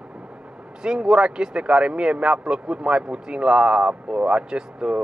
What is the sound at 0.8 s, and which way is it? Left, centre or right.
Speech, centre.